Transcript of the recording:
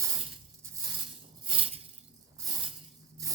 (no speech)